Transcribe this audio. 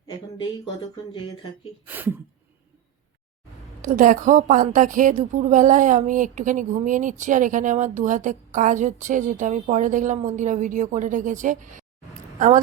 এখন দেখি কতক্ষণ জেগে থাকি। তো দেখো, পান্তা খেয়ে দুপুরবেলায় আমি একটুখানি ঘুমিয়ে নিচ্ছি, আর এখানে আমার দু হাতে কাজ হচ্ছে, যেটা আমি পরে দেখলাম মন্দিরা ভিডিও করে রেখেছে। আমাদের।